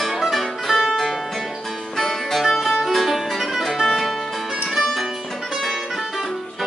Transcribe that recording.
(no speech)